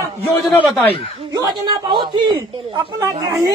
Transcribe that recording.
योजना बताई। योजना बहुत ही अपना कहीं।